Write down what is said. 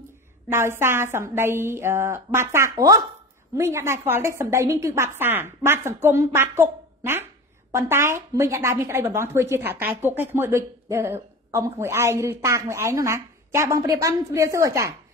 ដោយសារសម្ដីបាតសាអូមីងអត់ដែលខ្វល់ទេសម្ដីមីងគឺបាតសាបាតសង្គមបាតគុកណាប៉ុន្តែមីងអត់ដែលមានក្តីបំណងធ្វើជាថៅកែគុកទេក្មួយដូចអ៊ំក្មួយឯងឬតាក្មួយឯងនោះណាចាបងព្រៀបអិនជម្រាបសួរចា។